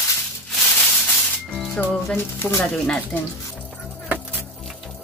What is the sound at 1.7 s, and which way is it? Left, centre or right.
Music, left.